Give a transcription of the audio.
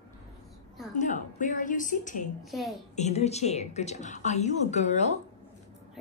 No. No. Where are you sitting? J. In the chair. Good job. Are you a girl?